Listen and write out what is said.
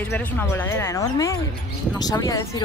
Ver, es una voladera enorme, no sabría deciros.